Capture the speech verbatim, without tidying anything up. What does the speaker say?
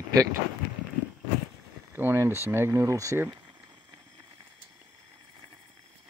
Picked. Going into some egg noodles here.